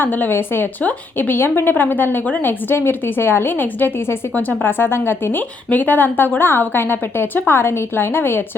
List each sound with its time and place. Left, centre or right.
0.0 s a woman's voice: left